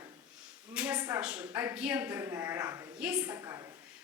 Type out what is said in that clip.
Меня спрашивают, а гендерная рада есть такая?